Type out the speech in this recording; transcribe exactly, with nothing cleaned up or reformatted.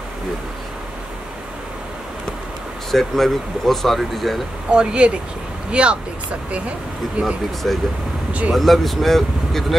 ये देखिए सेट में भी बहुत सारे डिजाइन है। और ये देखिए, ये आप देख सकते हैं, ये कितना बिग देखिए साइज है, जी। मतलब इसमें कितने।